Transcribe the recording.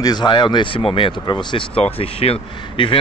De Israel nesse momento, para vocês que estão assistindo e vendo.